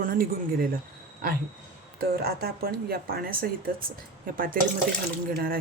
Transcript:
निघून गेलेला आहे. तर आता आपण या पाण्यासहितच या पातेलीमध्ये घालून घेणार आहे.